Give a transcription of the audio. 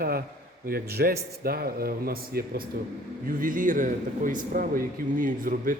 Ну, як жесть, да, у нас є просто ювеліри такої справи, які вміють зробити.